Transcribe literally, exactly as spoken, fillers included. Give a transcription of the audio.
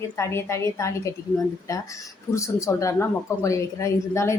தனியாக தனியாக தாலி கட்டிக்கின்னு வந்துக்கிட்டா. புருஷன் சொல்கிறாருன்னா மொக்கம் கொலைய வைக்கிறா. இருந்தாலும்.